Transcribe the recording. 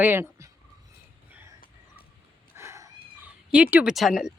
YouTube channel.